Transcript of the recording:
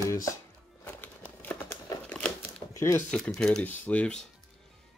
I'm curious to compare these sleeves.